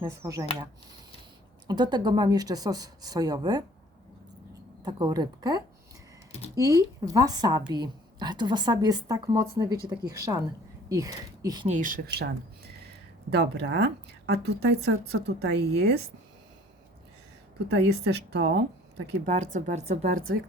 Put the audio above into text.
Schorzenia. Do tego mam jeszcze sos sojowy, taką rybkę i wasabi. Ale to wasabi jest tak mocne, wiecie, taki chrzan, ichniejszy chrzan. Dobra, a tutaj co tutaj jest? Tutaj jest też to, takie bardzo, bardzo, bardzo, jak